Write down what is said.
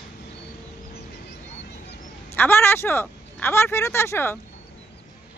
আবার আসো, আবার ফেরত আসো।